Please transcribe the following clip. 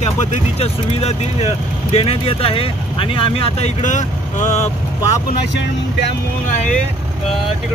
त्या पद्धतीच्या सुविधा देण्यात येत आहे. आणि आम्ही आता इकडं पापनाशन डॅम म्हणून आहे, तिकडं.